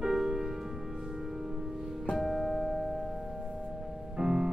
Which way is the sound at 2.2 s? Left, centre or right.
Centre.